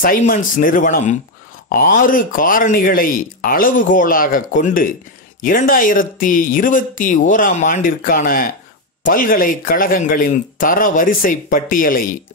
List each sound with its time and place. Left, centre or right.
0.0 s speech: left